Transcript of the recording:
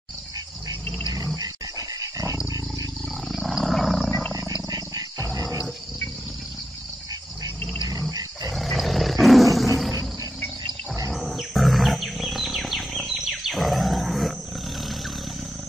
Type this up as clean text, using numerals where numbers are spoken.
(no speech)